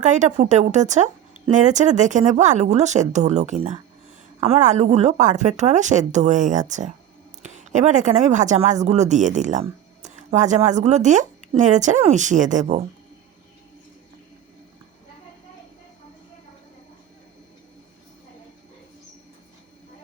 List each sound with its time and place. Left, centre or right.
0.0 s speech: right